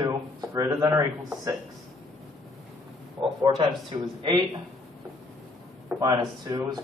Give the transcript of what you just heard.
2 is greater than or equal to 6. Well, 4 times 2 is 8, minus 2 is